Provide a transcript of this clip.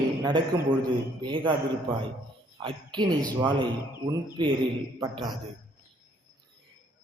நடக்கும்பொழுது வேகாதிருப்பாய், அக்கினி சுவாலை உன் பேரில் பற்றாது.